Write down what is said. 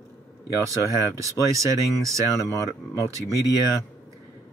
You also have display settings, sound and multimedia.